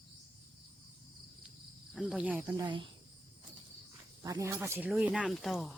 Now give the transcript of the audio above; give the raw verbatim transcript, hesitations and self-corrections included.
มันบ่ใหญ่ปานใด ป่านนี้เราก็สิลุยน้ำต่อ